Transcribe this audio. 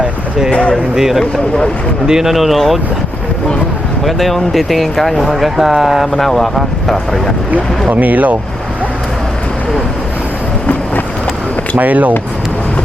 Kasi hindi yun nanonood. Maganda yung titingin ka, yung hanggang sa manawa ka. Tara, tara yan. O Milo. Milo.